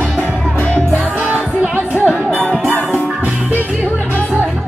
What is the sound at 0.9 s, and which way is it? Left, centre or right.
Music, right.